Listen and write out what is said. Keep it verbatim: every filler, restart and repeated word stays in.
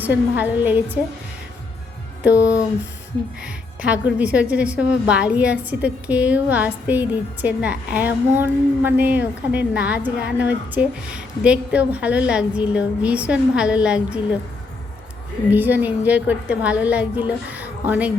ভীষণ ভালো লেগেছে। তো ঠাকুর বিসর্জনের সময় বাড়ি আসছি তো কেউ আসতেই দিচ্ছে না, এমন মানে ওখানে নাচ গান হচ্ছে, দেখতেও ভালো লাগছিলো, ভীষণ ভালো লাগছিলো, ভীষণ এনজয় করতে ভালো লাগছিলো অনেক।